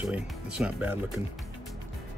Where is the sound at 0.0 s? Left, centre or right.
Centre.